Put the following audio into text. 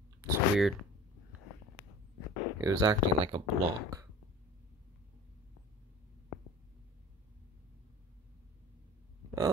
It's weird. It was acting like a block.